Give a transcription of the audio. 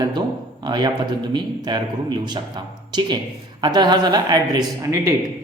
तो या पद्धतीने तुम्ही तयार करून लिहू शकता. ठीक आहे. आता हा झाला ॲड्रेस आणि डेट.